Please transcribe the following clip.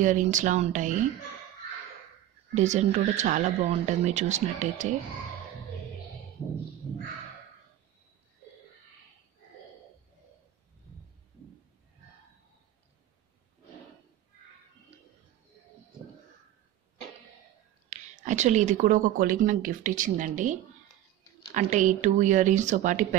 Year రింగ్స్లా ఉంటాయి. Design కూడా చాలా బాగుంటుంది మీరు చూసినట్టయితే. యాక్చువల్లీ ఇది కూడా ఒక కొలీగ్ నాకు గిఫ్ట్ ఇచ్చిందండి. అంటే ఈ 2 ఇయర్ రింగ్స్తో పాటు.